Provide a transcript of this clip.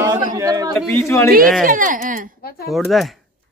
बीच वाली। फोड़ दे।